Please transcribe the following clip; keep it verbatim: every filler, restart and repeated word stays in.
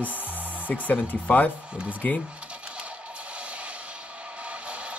six seventy-five with this game.